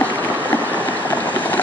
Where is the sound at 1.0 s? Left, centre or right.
Left.